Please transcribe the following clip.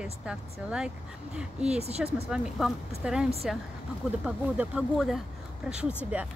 Ставьте лайк. И сейчас мы с вами вам постараемся. Погода, погода, погода, прошу тебя.